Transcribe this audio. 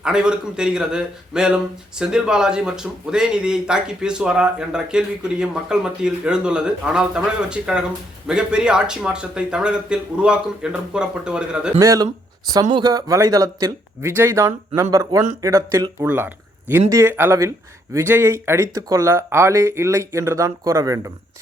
அனைவருக்கும் தெரிகிறது. மேலும் செந்தில் பாலாஜி மற்றும் உதயநிதியை தாக்கி பேசுவாரா என்ற கேள்விக்குறியும் மக்கள் மத்தியில் எழுந்துள்ளது. ஆனால் தமிழக வெற்றிக் கழகம் மிகப்பெரிய ஆட்சி மாற்றத்தை தமிழகத்தில் உருவாக்கும் என்றும் கூறப்பட்டு வருகிறது. மேலும் சமூக வலைதளத்தில் விஜய் தான் நம்பர் 1 இடத்தில் உள்ளார். இந்திய அளவில் விஜயை அடித்து கொள்ள ஆளே இல்லை என்றுதான் கூற வேண்டும்.